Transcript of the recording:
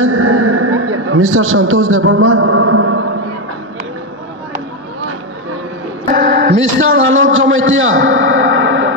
Mr. Santosh Debbarma. Mr. Alok Jamatia.